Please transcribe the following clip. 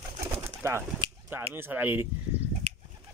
تعال تعال، من يصعد على ايدي.